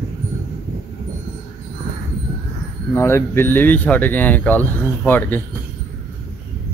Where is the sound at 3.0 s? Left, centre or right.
Centre.